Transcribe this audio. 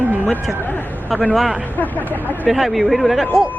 มืดจ้ะเอาเป็นว่า เดี๋ยวถ่ายวิวให้ดูแล้วกันโอ้